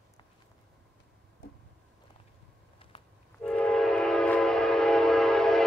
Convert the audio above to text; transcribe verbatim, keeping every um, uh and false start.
(no speech)